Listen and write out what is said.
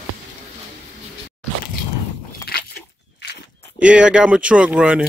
Yeah, I got my truck running.